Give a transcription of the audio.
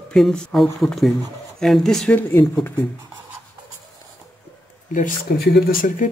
Pins output pin and this will input pin. Let's configure the circuit.